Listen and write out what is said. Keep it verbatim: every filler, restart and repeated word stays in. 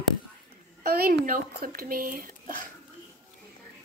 Oh, they no-clipped me. Ugh.